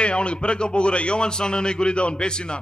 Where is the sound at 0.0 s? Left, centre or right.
Left.